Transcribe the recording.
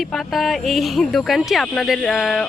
পাতা এই দোকানটি আপনাদের।